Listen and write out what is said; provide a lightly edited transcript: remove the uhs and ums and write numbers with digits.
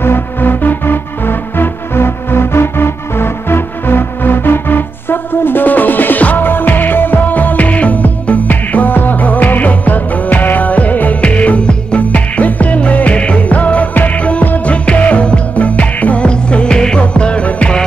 सपनों में आने वाली बाहों में कब आएगी, इतने दिनों तक मुझको ऐसे वो तड़पा।